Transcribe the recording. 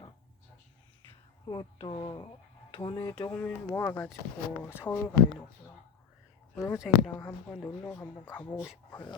그리고 또 돈을 조금 모아가지고 서울 가려고요. 여동생이랑 한번 놀러 한번 가보고 싶어요.